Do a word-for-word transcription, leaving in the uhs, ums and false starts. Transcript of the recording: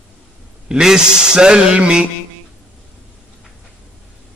للسلم.